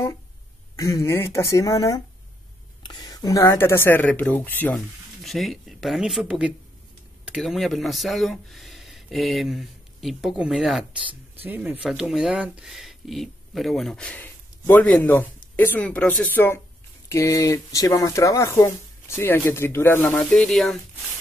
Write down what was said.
En esta semana una alta tasa de reproducción, ¿sí? Para mí fue porque quedó muy apelmazado y poca humedad, ¿sí? Me faltó humedad, pero bueno, volviendo, es un proceso que lleva más trabajo, ¿sí? Hay que triturar la materia.